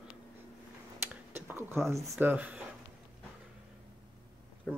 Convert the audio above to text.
Typical closet stuff.